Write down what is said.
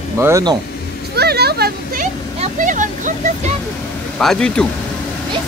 Mais non. Tu vois, là, on va monter et après, il y aura une grande cascade. Pas du tout. Mais